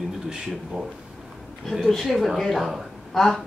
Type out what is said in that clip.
You need to shave both. Have to shave again ah? Huh?